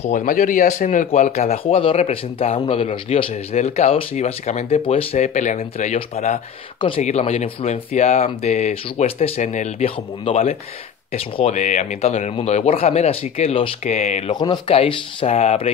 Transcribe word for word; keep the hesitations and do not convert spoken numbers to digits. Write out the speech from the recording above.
Juego de mayorías en el cual cada jugador representa a uno de los dioses del caos y básicamente pues se pelean entre ellos para conseguir la mayor influencia de sus huestes en el viejo mundo, ¿vale? Es un juego de, ambientado en el mundo de Warhammer, así que los que lo conozcáis sabréis.